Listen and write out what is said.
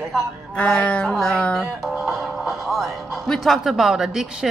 And we talked about addiction.